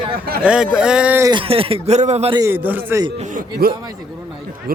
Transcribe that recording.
গরু ব্যাপারী ধরছে।